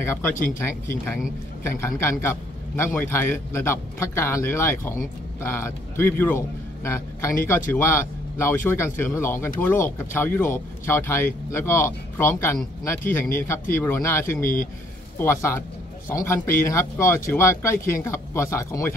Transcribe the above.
นะครับก็ชิงแข่งขันกันกับนักมวยไทยระดับพระกาฬหรืออะไรของ ทวีปยุโรปนะครั้งนี้ก็ถือว่าเราช่วยกันเสริมฉลองกันทั่วโลกกับชาวยุโรป ชาวไทย แล้วก็พร้อมกันณที่แห่งนี้ครับที่เวโรนาซึ่งมีประวัติศาสตร์ 2,000 ปีนะครับ ก็ถือว่าใกล้เคียงกับประวัติศาสตร์ของมวยไทย